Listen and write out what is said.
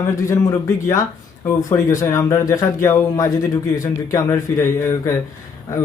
দুইজন মুরব্বী গিয়া ও পড়ি গেছইন, আমরার দেখাত গিয়া ও মাঝেদি ঢুকি গেছইন, ঢুকি আমরারে ফিরাই।